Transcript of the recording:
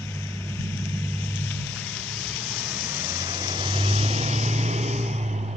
(no speech)